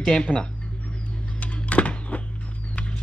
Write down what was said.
Dampener.